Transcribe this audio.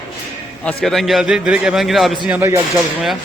Askerden geldi. Direkt hemen yine abisinin yanına geldi çalışmaya.